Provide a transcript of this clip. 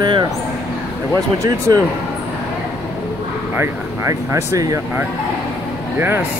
There. And what's with you two? I see you. Yes.